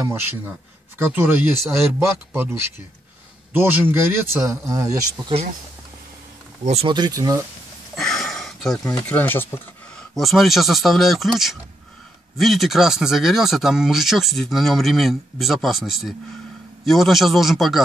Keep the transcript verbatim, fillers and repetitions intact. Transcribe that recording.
Машина, в которой есть аэрбаг подушки, должен гореться. А, я сейчас покажу. Вот смотрите на... Так, на экране сейчас покажу. Вот смотрите, сейчас оставляю ключ. Видите, красный загорелся, там мужичок сидит, на нем ремень безопасности. И вот он сейчас должен погаснуть.